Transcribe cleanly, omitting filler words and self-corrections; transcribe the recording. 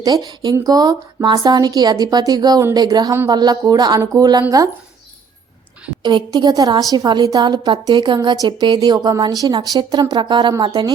ఇంకో మాసానికి అధిపతిగా ఉండే గ్రహం వల్ల కూడా అనుకూలంగా. వ్యక్తిగత రాశి ఫలితాలు ప్రత్యేకంగా చెప్పేది ఒక మనిషి నక్షత్రం ప్రకారం అతని.